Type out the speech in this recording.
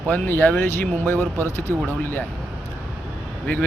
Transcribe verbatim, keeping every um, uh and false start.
पण यावेळी जी मुंबईवर परिस्थिती ओढवलेली आहे, वेगवेगळ्या.